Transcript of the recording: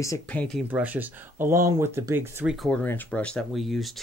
Basic painting brushes, along with the big 3/4 inch brush that we use.